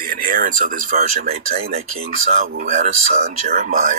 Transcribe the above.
The adherents of this version maintain that King Sawu had a son, Jeremiah,